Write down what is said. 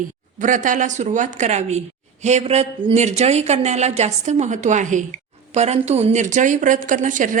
व्रताला सुरुवात करावी. हे व्रत निर्जळी करण्याला जास्त महत्त्व आहे, परंतु निर्जळी व्रत करणं शरीरात.